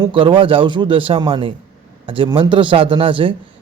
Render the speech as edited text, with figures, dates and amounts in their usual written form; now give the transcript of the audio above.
હું કરવા જાઉં છું દશામાની. જે મંત્ર સાધના છે.